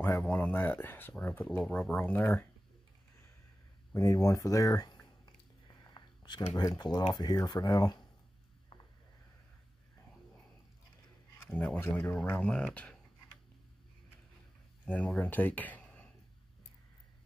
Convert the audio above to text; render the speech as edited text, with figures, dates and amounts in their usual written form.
Have one on that, so we're going to put a little rubber on there. We need one for there. I'm just going to go ahead and pull it off of here for now. And that one's going to go around that. And then we're going to take